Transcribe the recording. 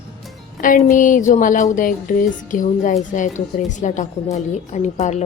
And मी जो मला उद्या एक ड्रेस घेऊन जायचा आहे तो प्रेसला टाकून आली आणि पार्लर.